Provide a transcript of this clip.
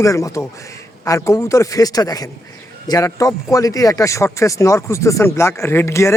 মতো। আর কবুতর ফেসটা দেখেন, যারা টপ কোয়ালিটির একটা শর্ট ফেস নর খুঁজতেছেন ব্ল্যাক রেড গিয়ারে।